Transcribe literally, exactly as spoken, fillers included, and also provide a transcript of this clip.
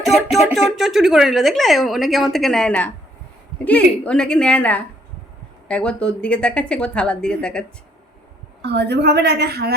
চোর চোর চোর চোর চুরি করে নিল, দেখলে? ওনাকে আমার থেকে নেয় না, দেখলি? ওনাকে নেয় না। একবার তোর দিকে তাকাচ্ছে, একবার থালার দিকে তাকাচ্ছে। হজম হবে না, হাগা।